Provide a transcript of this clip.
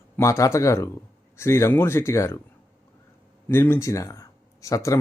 మా తాతగారు శ్రీ రంగూన్ శెట్టి గారు నిర్మించిన సత్రం.